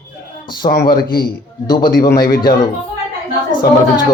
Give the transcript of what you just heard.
స్వామివారికి ధూపదీప నైవేద్యాలు సమర్పించుకో.